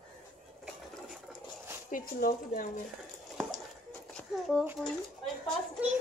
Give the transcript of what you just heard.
پچھ لک جاویں۔